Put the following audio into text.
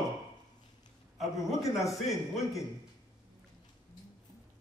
I've been winking at sin, winking.